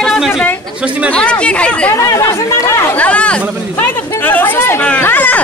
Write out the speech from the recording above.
के खाइछ?